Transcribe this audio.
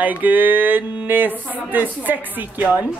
My goodness, the sexy Kion.